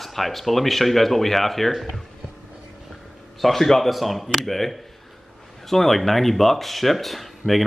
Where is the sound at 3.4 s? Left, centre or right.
Centre.